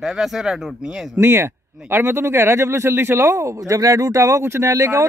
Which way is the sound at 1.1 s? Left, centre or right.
Right.